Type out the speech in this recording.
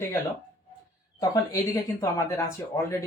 গেল, তখন এইদিকে কিন্তু আমাদের আছে অলরেডি।